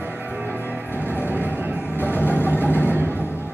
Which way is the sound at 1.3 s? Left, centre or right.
Right.